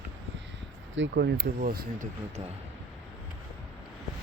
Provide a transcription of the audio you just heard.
Tylko nie te włosy, nie te klata.